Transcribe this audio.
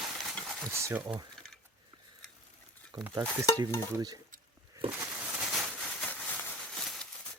Ось все, о. Контакти срібні будуть.